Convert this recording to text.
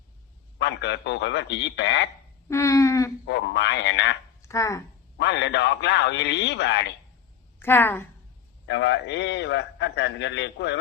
วันเกิดปู่ข่อยวันที่ 28 ความหมายหั่นนะ ค่ะ มันเลยดอกลาวอีหลีบาดนี้ ค่ะ แต่ว่า เอ๊ะ ว่าถ้าซั่นก็เลขกล้วย